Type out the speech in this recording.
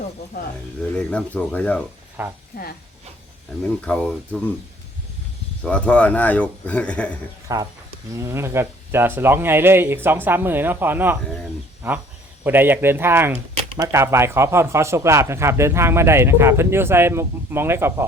โชคบ่พ่อ เลขน้ำโศกเขาเจ้า ครับ ค่ะ อันมันเขาทุ่มสอท่อนายก ครับ ก็จะสลองไงเลยอีก2-3มื้อเนาะพอเนาะ แม่น เอาผู้ใดอยากเดินทางมากราบไหว้ขอพรขอโชคลาภนะครับ เดินทางมาได้นะครับเพิ่นอยู่ไสมองได้ก็พอ